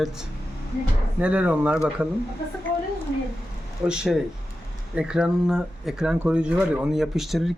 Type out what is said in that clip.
Evet. Neler onlar bakalım? Makası koydunuz mu? O şey, ekranını, ekran koruyucu var ya, onu yapıştırır.